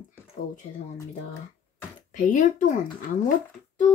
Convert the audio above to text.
어우, 죄송합니다. 100일 동안 아무것도.